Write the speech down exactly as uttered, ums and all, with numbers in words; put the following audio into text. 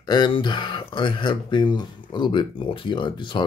And I have been a little bit naughty, and I decided